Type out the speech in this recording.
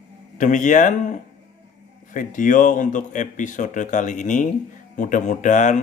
Demikian video untuk episode kali ini. Mudah-mudahan.